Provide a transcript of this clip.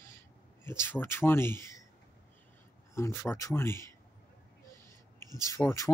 It's 420 on 420. It's 420.